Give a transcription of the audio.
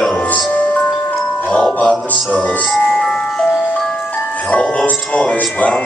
Elves, all by themselves, and all those toys wound.